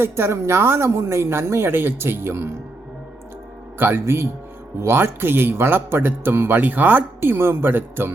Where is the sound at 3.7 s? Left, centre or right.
Right.